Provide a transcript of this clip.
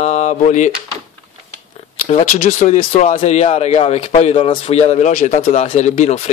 Napoli. Vi faccio giusto vedere solo la Serie A, raga, perché poi vi do una sfogliata veloce, tanto dalla Serie B non frega.